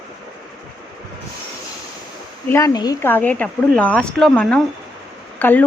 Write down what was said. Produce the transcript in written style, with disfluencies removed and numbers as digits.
ఇలా నెయ్యి కాగేటప్పుడు లాస్ట్లో మనం కళ్ళు.